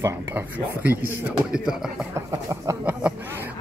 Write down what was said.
Warmbacher Fries, Alter.